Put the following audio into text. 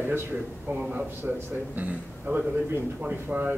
History of pulling upsets. I look at they being 25.